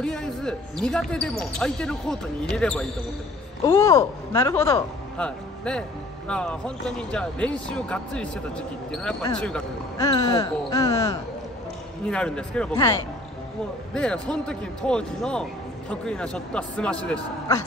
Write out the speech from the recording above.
りあえず苦手でも相手のコートに入れればいいと思ってるんです。おお、なるほど。はい。で、本当にじゃあ練習をがっつりしてた時期っていうのはやっぱ中学、高校になるんですけど、僕は。もうでその時当時の得意なショットはスマッシュでした。あ、